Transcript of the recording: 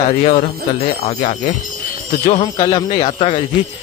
आ रही है और हम चल रहे हैं आगे आगे। तो जो हम कल हमने यात्रा करी थी।